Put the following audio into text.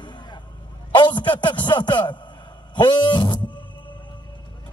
Og'zi katta qishloqda. Xo'p.